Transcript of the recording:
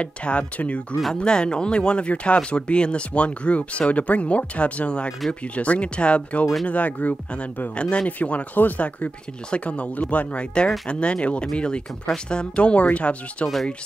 Tab to new group. And then only one of your tabs would be in this one group, so to bring more tabs into that group, you just bring a tab, go into that group, and then boom. And then if you want to close that group, you can just click on the little button right there, and then it will immediately compress them. Don't worry, your tabs are still there, you just